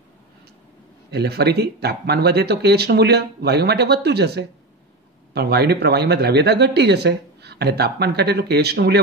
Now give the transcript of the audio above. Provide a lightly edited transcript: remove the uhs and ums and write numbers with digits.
એટલે ફરીથી તાપમાન વધે તો કેએચનું મૂલ્ય વાયુ માટે વધતું જશે, પણ વાયુની પ્રવાહીમાં દ્રાવ્યતા ઘટતી જશે અને તાપમાન ઘટે તો કેએચનું મૂલ્ય.